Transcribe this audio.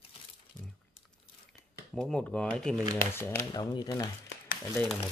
Mỗi một gói thì mình sẽ đóng như thế này. Đây là một.